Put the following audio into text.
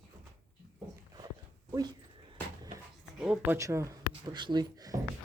Ой. Опача, прийшли.